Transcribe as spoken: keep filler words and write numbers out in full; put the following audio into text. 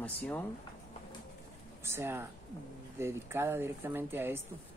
O sea, dedicada directamente a esto.